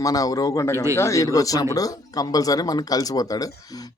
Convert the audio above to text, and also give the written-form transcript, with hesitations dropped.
మన ఉరవకొండ కనుక వీటికి వచ్చినప్పుడు కంపల్సరీ మనకు కలిసిపోతాడు.